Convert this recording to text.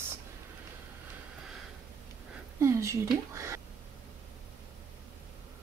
As you do.